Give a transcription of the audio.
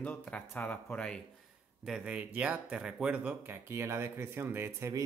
Trastadas por ahí. Desde ya te recuerdo que aquí en la descripción de este vídeo